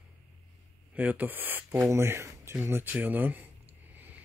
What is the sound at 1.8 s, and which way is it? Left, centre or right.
Speech, right.